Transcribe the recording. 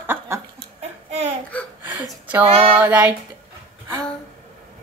ちょうだいって。